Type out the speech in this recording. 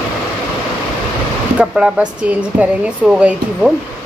कपड़ा बस चेंज करेंगे, सो गई थी वो।